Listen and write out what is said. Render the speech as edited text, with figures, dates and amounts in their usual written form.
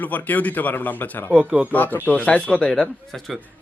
পর কেউ দিতে পারবে না আমরা ছাড়া। ওকে ওকে ওকে। তো সাইজ কত এটার?